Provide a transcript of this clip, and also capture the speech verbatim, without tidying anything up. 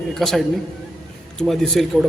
एका साईडने तुम्हाला दिसेल केवढं.